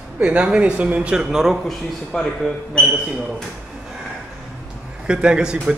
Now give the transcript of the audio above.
Bine, am venit să-mi încerc norocul și se pare că mi-am găsit norocul. Că te-am găsit pe